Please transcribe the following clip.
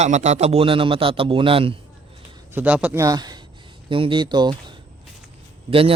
Matatabunan na matatabunan. So dapat nga yung dito ganyan.